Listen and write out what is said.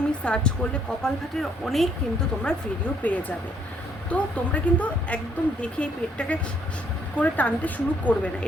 Search করলে কপালভাতির অনেক কিন্তু তোমরা ভিডিও পেয়ে যাবে। তো তোমরা কিন্তু একদম দেখে এই পেটটাকে করে টানতে শুরু করবে না।